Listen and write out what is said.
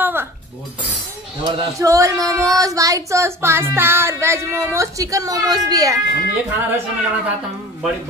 जबरदस्त। झोल momos, white sauce pasta और वेज मोमोज, चिकन मोमोज भी है। हम ये खाना रेस्टोरेंट में जाना चाहता हूँ, बड़ी।